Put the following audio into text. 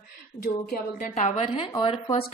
जो क्या बोलते हैं टावर है, और फर्स्ट।